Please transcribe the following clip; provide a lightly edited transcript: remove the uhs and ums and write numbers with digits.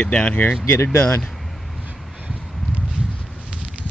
Get down here and get it done.